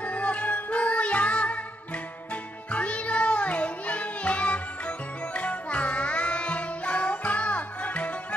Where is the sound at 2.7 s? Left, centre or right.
Left.